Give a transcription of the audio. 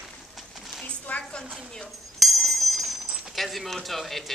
L'histoire continue. Quasimodo était.